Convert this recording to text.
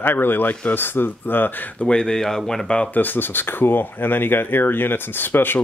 I really like this, the way they went about this. This is cool. And then you got air units and special